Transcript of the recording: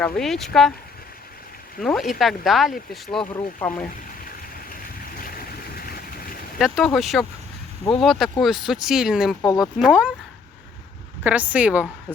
Травичка. Ну і так далі пішло групами. Для того, щоб було такою суцільним полотном, красиво.